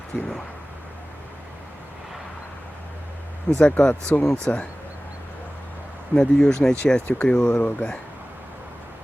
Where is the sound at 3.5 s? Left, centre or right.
Left.